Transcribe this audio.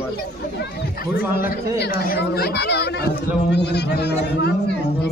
খুবই ভালো লাগছে এটা আশা করবো। আসছিলাম আমি এখানে খেলা দেখার জন্য।